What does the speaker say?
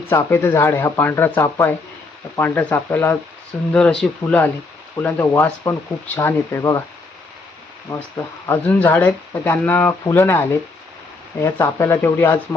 चाफ्याचं झाड आहे, हा पांढरा चाफा आहे. त्या पांढऱ्या चाफ्याला सुंदर अशी फुलं आली. फुलांचा वास पण खूप छान येतोय बघा, मस्त. अजून झाड आहेत पण त्यांना फुलं नाही आलेत. या चाफ्याला तेवढी आज.